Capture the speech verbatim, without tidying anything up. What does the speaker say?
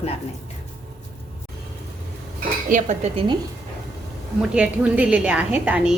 नाहीत. या पद्धतीने मुठिया ठेवून दिलेल्या आहेत आणि.